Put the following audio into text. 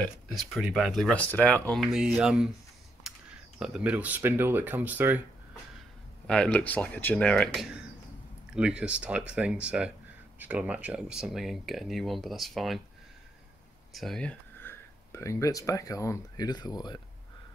It's pretty badly rusted out on the like the middle spindle that comes through. It looks like a generic Lucas type thing, so just got to match it up with something and get a new one, but that's fine. So yeah, putting bits back on. Who'd have thought it?